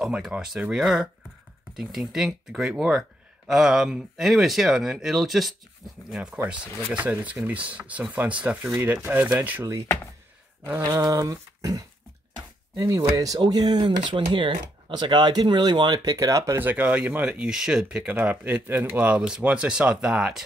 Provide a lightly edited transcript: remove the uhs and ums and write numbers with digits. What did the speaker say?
Oh my gosh, there we are. Dink, dink, dink, The Great War. Anyways, yeah, and then it'll just, you know, of course, like I said, it's going to be some fun stuff to read it eventually. Anyways, oh yeah, and this one here. I was like, oh, I didn't really want to pick it up, but I was like, oh, you should pick it up. And well, it was once I saw that.